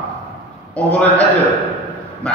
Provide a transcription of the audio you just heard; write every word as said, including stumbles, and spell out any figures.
انظر الأجر.